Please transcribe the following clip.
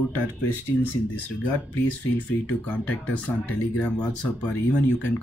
Or questions in this regard, please feel free to contact us on Telegram, WhatsApp, or even you can